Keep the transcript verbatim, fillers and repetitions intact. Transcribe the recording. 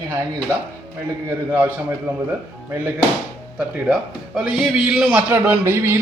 Hang ചെയ്തിടാം. മേളിലേക്ക് കയറി ഇതിന് ആവശ്യ സമയത്ത് നമ്മളിത് മേളിലേക്ക് തട്ടിയിടുക. അതുപോലെ ഈ വീലിന് മറ്റൊരു അഡ്വാൻറ്റേജ്, ഈ വീൽ.